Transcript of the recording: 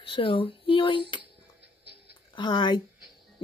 So, yoink. Hi.